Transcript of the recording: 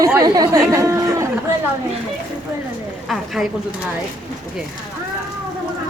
อ้อย เพื่อนเราเลยชื่อเพื่อนเราเลย อ่ะใครคนสุดท้าย โอเค อ้าวทำไม